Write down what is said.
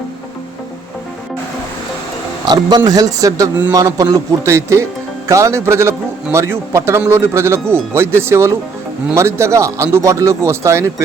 Urban health centre నిర్మాణ పనులు పూర్తయితే కాలనీ ప్రజలకు మరియు పట్టణంలోని ప్రజలకు వైద్య సేవలు మరింతగా అందుబాటులోకి వస్తాయని.